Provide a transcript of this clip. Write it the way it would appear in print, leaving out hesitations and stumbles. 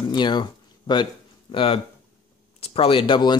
You know, but it's probably a double